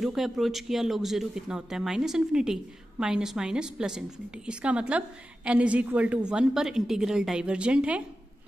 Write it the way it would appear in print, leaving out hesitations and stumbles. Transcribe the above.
का अप्रोच किया, log 0 कितना होता है? Minus infinity, minus minus plus infinity. इसका मतलब n is equal to 1 पर इंटीग्रल डाइवर्जेंट है।